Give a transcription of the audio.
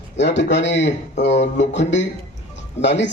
या ठिकाणी लोखंडी नाली.